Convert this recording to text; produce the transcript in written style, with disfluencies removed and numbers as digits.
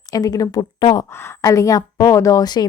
എന്തെങ്കിലും പുട്ടോ അല്ലെങ്കിൽ അപ്പോ ദോശയോ.